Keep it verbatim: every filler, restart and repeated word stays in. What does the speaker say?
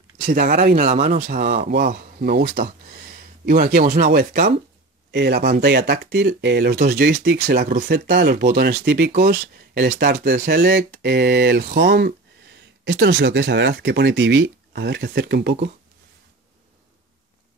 Se te agarra bien a la mano, o sea, wow, me gusta. Y bueno, aquí vemos una webcam, eh, la pantalla táctil, eh, los dos joysticks, la cruceta, los botones típicos, el Start, el Select, el Home. Esto no sé lo que es, la verdad, que pone T V. A ver, que acerque un poco.